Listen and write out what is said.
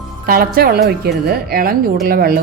തിളച്ച വെള്ളം ഒഴിക്കരുത്, ഇളം ചൂടുള്ള വെള്ളം.